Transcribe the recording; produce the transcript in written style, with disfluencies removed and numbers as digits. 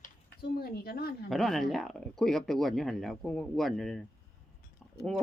ซุมื้อนี้ก็นอนหั่น ก็นอนนั่นแหล้ว คุยกับตาอ้วนอยู่หั่นแหล้ว ก็อ้วนอยู่เลย